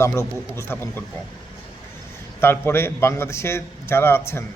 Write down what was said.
আমরা উপস্থাপন করব। তারপরে বাংলাদেশে যারা আছেন।